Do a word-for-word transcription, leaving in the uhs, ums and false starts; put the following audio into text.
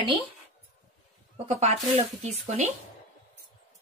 ఒక పాత్రలోకి తీసుకొని.